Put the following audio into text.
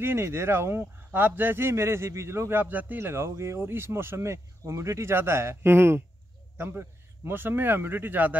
लिए नहीं दे रहा हूँ, आप जैसे ही मेरे से बीज लोगे आप जाते ही लगाओगे। और इस मौसम में ह्यूमिडिटी ज़्यादा है, मौसम में ह्यूमिडिटी ज़्यादा।